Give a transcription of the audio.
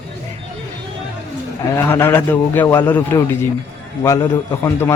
আর এখন আমরা দৌড়ে ওয়ালের উপরে উঠি যাই। ওয়ালের এখন তোমার।